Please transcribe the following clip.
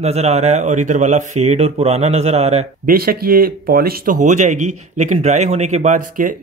नज़र आ रहा है और इधर वाला फेड और पुराना नज़र आ रहा है। बेशक ये पॉलिश तो हो जाएगी, लेकिन ड्राई होने के बाद इसके